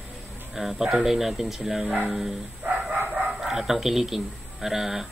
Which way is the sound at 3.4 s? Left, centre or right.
Centre.